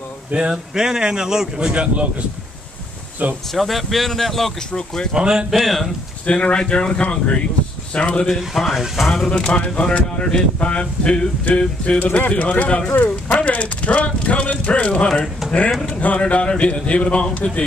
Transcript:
Ben. Ben and the locust. We got locust. So sell that Ben and that locust real quick. On that Ben, standing right there on the concrete. Sound of the bid 5, 5 of the $500 bid 5, 2, 2, 2, the $200 100 truck coming through, 100, $100 bid, here with the ball 50.